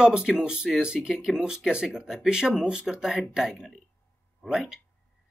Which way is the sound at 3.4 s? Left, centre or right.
Centre.